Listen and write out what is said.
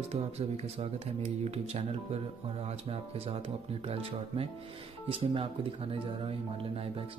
दोस्तों, आप सभी का स्वागत है मेरे YouTube channel पर। और आज मैं आपके साथ हूँ अपनी 12 शॉट में। इसमें मैं आपको दिखाने जा रहा हूँ हिमालयन आईबैक्स।